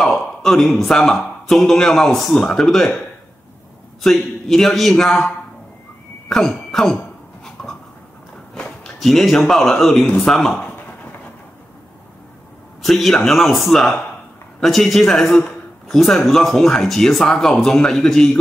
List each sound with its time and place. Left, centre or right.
0.0 s a man's voice: centre
4.0 s a man's voice: centre
7.6 s a sound: centre
9.0 s a man's voice: centre
12.8 s a man's voice: centre